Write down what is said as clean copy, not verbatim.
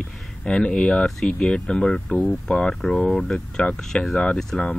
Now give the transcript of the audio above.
NARC, gate number 2, Park Road, Chak Shahzad, Islamabad.